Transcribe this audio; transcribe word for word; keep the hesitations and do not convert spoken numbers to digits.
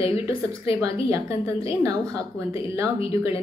ದಯವಿಟ್ಟು ಸಬ್ಸ್ಕ್ರೈಬ್ ಆಗಿ, ಯಾಕಂತಂದರೆ ನಾವು ಹಾಕುವಂಥ ಎಲ್ಲ ವೀಡಿಯೋಗಳನ್ನು.